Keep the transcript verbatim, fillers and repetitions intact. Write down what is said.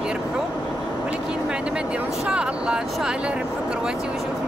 يربحوا، ولكن ما عندنا ما نديروا. ان شاء الله ان شاء الله يربحوا كرواتيا ويجيو.